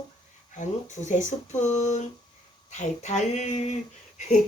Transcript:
한 두세 스푼 탈탈.